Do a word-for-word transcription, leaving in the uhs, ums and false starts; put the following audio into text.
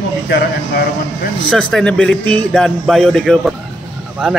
Mau bicara environment friendly. Sustainability dan biodegradable. Mana?